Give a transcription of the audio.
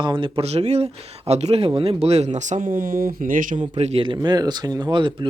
Вони поржавіли, а друге, вони були на самому нижньому пределі. Ми розхонінгували плюс.